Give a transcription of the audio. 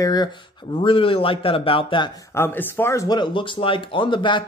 Barrier. Really, really like that about that. As far as what it looks like on the back,